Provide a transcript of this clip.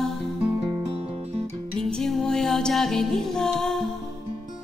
明天我要嫁给你了。